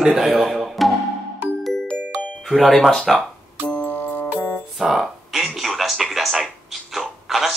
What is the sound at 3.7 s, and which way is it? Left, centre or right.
Music, left.